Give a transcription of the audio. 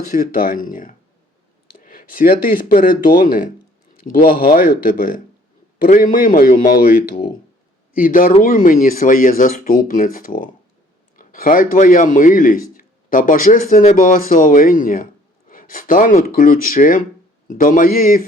Процвітання. Святий Спиридоне, благаю тебе, прийми мою молитву і даруй мені своє заступництво. Хай твоя милість та божественне благословення стануть ключем до моєї.